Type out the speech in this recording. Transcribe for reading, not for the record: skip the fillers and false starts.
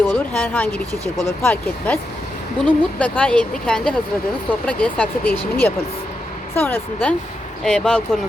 Olur, herhangi bir çiçek olur, fark etmez. Bunu mutlaka evde kendi hazırladığınız toprak ile saksı değişimini yapınız. Sonrasında balkonun.